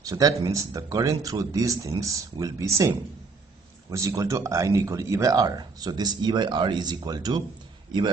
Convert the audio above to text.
So that means the current through these things will be same, which is equal to I equal to E by R. So this E by R is equal to E by